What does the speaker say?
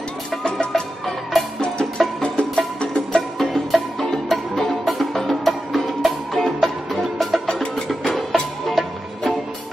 (no speech)